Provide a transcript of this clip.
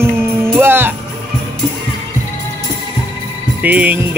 Dua. Tinggal.